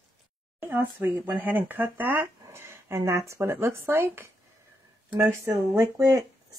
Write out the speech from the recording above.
Also, we went ahead and cut that, and that's what it looks like. Most of the liquid